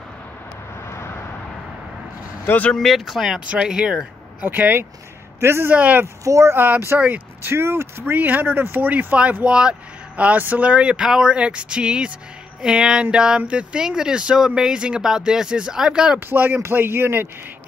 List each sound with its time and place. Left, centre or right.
0.8 s vehicle: left
2.4 s speech: left
2.7 s speech: centre
3.3 s speech: centre
4.4 s speech: right
5.8 s speech: right
6.2 s speech: right
6.5 s speech: right
7.4 s speech: right
8.0 s speech: right
16.3 s speech: right